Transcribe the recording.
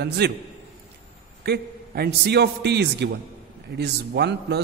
Than 0. Okay, and C of t is given. It is 1 plus.